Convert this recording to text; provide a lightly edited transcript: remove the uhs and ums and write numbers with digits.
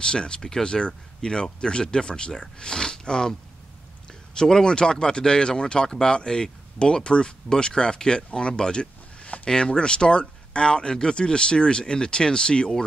Sense, because there, you know, there's a difference there. So what I want to talk about today is I want to talk about a bulletproof bushcraft kit on a budget. And we're going to start out and go through this series in the 10C order.